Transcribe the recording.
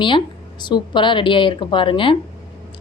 சூப்பராக ரெடி ஆகிருக்கு பாருங்கள்.